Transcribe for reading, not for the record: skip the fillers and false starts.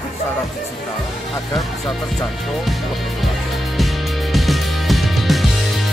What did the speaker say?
Secara digital agar bisa terjangkau lebih luas.